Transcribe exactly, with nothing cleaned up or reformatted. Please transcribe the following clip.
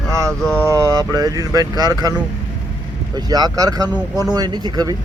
આ તો આપણે અર્જુનભાઈ કારખાનું, પછી આ કારખાનું કોનું હોય નથી ખબર.